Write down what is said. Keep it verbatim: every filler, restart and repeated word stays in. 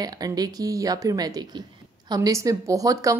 अंडे की या फिर मैदे की। हमने इसमें बहुत कम।